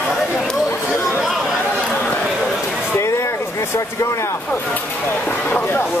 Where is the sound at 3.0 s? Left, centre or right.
Left.